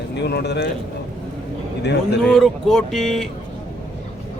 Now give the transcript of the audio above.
ನೀವು ನೋಡಿದ್ರೆ ಇದೇ. 300 ಕೋಟಿ.